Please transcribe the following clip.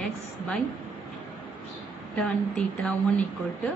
X by tan theta 1 equal to.